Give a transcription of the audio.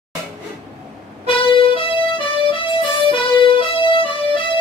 (no speech)